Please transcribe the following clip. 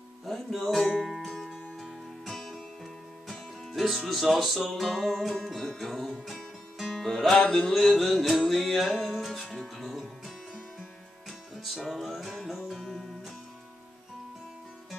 I know this was all so long ago, but I've been living in the afterglow. That's all I know.